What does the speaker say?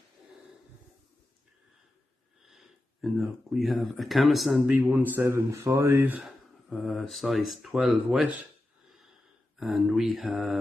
And we have a Kamasan B175, size 12 wet, and we have